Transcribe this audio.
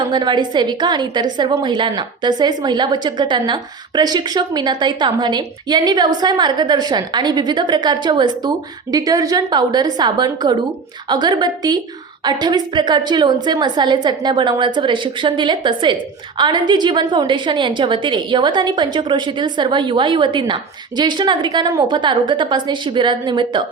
अंगणवाडी सेविका आणि इतर सर्व महिलांना तसेच महिला बचत गटांना प्रशिक्षक मीनाताई ताम्हाणे यांनी व्यवसाय मार्गदर्शन आणि विविध प्रकारच्या वस्तू, डिटर्जंट पावडर, साबण, खडू, अगरबत्ती, 28 प्रकारचे लोणचे, मसाले, चटण्या बनवण्याचे प्रशिक्षण दिले. तसेच आनंदी जीवन फाउंडेशन यांच्या वतीने यवत आणि पंचक्रोशीतील सर्व युवा युवतींना, ज्येष्ठ नागरिकांना मोफत आरोग्य तपासणी शिबिरानिमित्त.